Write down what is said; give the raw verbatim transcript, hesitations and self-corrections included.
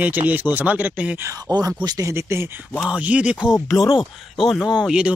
चलिए इसको संभाल के रखते हैं और हम खोजते हैं, देखते हैं। वाह ये देखो बोलेरो, ओ नो, ये देखो।